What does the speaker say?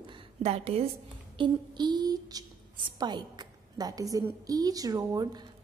That is, in each spike, that is in each rod,